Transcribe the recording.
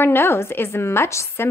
Your nose is much simpler.